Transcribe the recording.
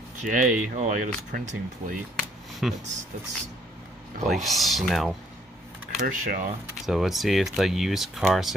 J. Oh, I got his printing plate. That's Blake Snell. Kershaw. So let's see if the used car.